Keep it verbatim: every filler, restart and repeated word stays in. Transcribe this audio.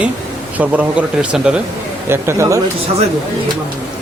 সরবরাহ করে ট্রেড সেন্টারে। একটা কালার। সাজাই।